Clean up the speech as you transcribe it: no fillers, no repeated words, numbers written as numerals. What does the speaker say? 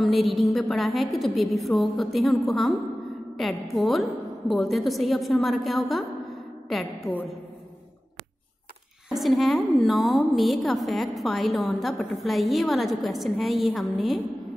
हमने रीडिंग में पढ़ा है कि जो बेबी फ्रॉग होते हैं उनको हम टैडपोल बोलते हैं। तो सही ऑप्शन हमारा क्या होगा? टैडपोल। क्वेश्चन है now make a fact file on the butterfly. ये वाला जो क्वेश्चन है ये हमने